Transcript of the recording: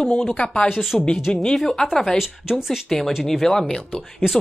Mundo capaz de subir de nível através de um sistema de nivelamento. Isso